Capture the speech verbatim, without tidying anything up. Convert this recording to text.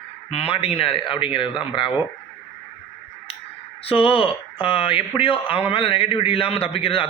மாட்டிக்கினார் அப்படிங்கிறது தான் Bravo. So எப்படியோ அவங்க மேலே நெகட்டிவிட்டி இல்லாமல் தப்பிக்கிறது.